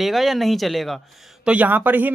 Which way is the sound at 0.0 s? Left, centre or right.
Centre.